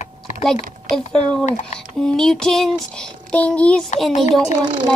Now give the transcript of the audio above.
Like if there were mutants thingies and they don't want